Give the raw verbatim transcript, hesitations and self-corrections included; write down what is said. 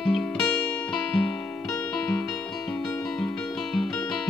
(no speech)